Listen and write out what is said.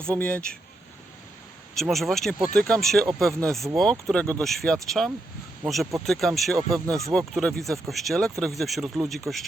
Zrozumieć? Czy może właśnie potykam się o pewne zło, którego doświadczam? Może potykam się o pewne zło, które widzę w Kościele, które widzę wśród ludzi Kościoła?